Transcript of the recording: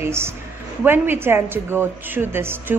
When we tend to go through these two